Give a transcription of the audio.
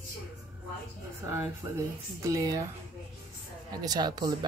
Sorry for the glare. I can try to pull it back.